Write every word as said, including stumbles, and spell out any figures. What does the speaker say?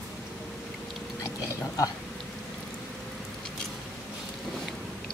អាចយកអស់។